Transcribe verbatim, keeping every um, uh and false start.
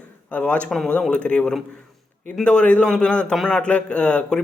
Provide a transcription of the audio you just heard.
அதை வாட்ச் பண்ணும்போது உங்களுக்கு தெரிய வரும். இந்த ஒரு இதில் வந்து பார்த்திங்கன்னா தமிழ்நாட்டில் குறி.